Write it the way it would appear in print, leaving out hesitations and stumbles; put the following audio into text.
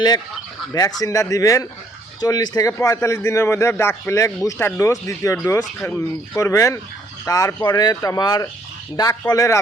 Plague ভ্যাকসিনটা দিবেন। 40 থেকে 45 দিনের মধ্যে ডাক plague booster dose, দ্বিতীয় ডোজ করবেন। তারপরে তোমার ডাক কলেরা।